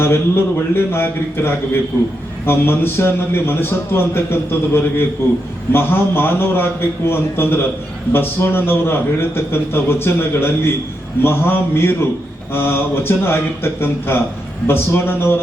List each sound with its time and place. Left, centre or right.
0.0 s a man's voice: left